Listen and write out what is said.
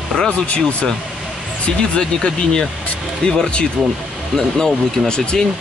Разучился. Сидит в задней кабине и ворчит вон на облаке наша тень.